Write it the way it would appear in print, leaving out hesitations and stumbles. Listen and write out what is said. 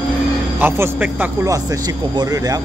A fost spectaculoasă și coborârea.